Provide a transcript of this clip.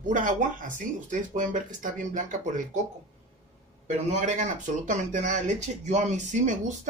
Pura agua, así. Ustedes pueden ver que está bien blanca por el coco, pero no agregan absolutamente nada de leche. Yo a mí sí me gusta.